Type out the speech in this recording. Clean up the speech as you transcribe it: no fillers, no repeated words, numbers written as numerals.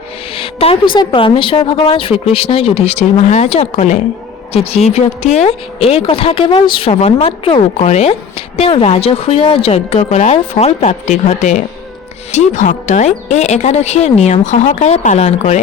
তাৰপিছত পৰমেশ্বৰ ভগৱান শ্ৰীকৃষ্ণই যুধিষ্ঠিৰ মহাৰাজক ক'লে যে যি ব্যক্তিয়ে এই কথা কেৱল শ্ৰৱণ মাত্ৰও কৰে, তেওঁ ৰাজসূয় যজ্ঞ কৰাৰ ফল প্ৰাপ্তি ঘটে। যি ভক্তই এই একাদশীৰ নিয়ম সহকাৰে পালন কৰে।